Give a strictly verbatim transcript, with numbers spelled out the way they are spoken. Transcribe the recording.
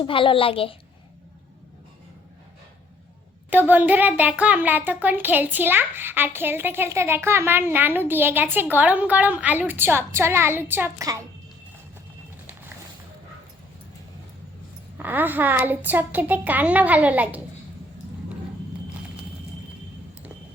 ভালো লাগে। তো বন্ধুরা দেখো, আমরা এতক্ষণ খেলছিলাম, আর খেলতে খেলতে দেখো আমার নানু দিয়ে গেছে গরম গরম আলুর চপ। চলো আলুর চপ খাই। আহা, আলুর চপ খেতে কার না ভালো লাগে।